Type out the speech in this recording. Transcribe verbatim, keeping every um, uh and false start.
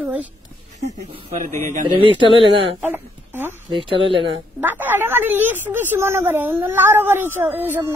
রিস্কটা লইলে না? হ্যাঁ, রিস্কটা লইলে না। বাতাঘাটে মানে লিক্স বেশি মনে করে, কিন্তু লাউরো করে এইসব।